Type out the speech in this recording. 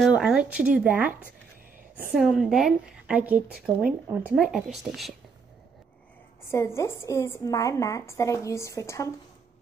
So I like to do that. So then I get going onto my other station. So this is my mat that I use for tumbling.